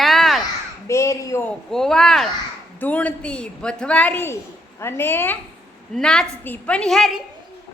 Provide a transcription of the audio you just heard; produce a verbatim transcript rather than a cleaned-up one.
બેરીઓ ગોવાળ, ધૂણતી ભથવારી અને નાચતી પનિહારી.